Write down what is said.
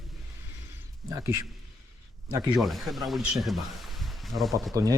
Jakiś olej hydrauliczny chyba. Ropa to nie.